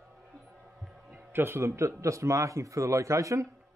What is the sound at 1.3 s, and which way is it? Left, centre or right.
Speech, right.